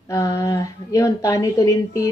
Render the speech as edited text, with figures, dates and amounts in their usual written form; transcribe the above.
Yun, Tani Tolentino.